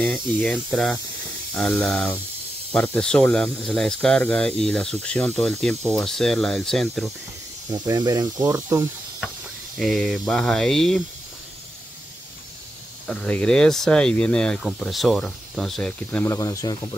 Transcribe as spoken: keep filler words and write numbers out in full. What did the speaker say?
Y entra a la parte sola, es la descarga, y la succión todo el tiempo va a ser la del centro. Como pueden ver en corto, eh, baja ahí, regresa y viene al compresor. Entonces aquí tenemos la conexión del compresor.